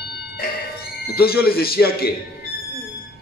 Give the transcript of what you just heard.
Entonces yo les decía que